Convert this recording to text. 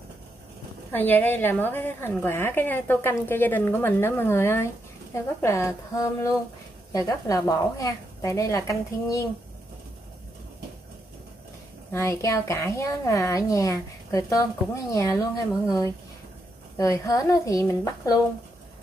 Giờ đây là một cái thành quả cái tô canh cho gia đình của mình đó mọi người ơi. Nó rất là thơm luôn và rất là bổ ha. Tại đây là canh thiên nhiên. Rồi rau cải là ở nhà, rồi tôm cũng ở nhà luôn ha mọi người. Rồi hến thì mình bắt luôn.